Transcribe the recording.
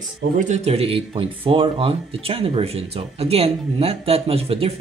over the 38.4 on the China version. So again, not that much of a difference.